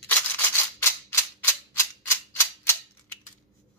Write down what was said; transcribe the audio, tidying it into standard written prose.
(no speech)